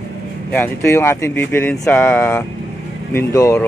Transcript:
Yan, ito yung ating bibilin sa Mindoro.